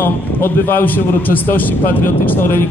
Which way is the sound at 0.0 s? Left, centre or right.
Left.